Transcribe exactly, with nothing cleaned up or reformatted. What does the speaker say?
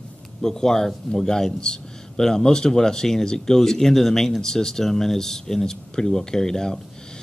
require more guidance. But uh, most of what I've seen is it goes into the maintenance system and is and it's pretty well carried out.